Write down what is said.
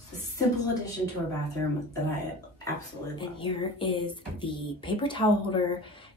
A simple addition to our bathroom that I absolutely love. And here is the paper towel holder.